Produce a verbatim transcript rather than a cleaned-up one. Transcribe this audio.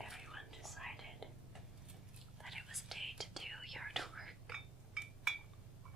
Everyone decided that it was a day to do yard work.